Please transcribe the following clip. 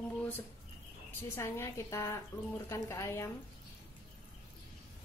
Bumbu sisanya kita lumurkan ke ayam.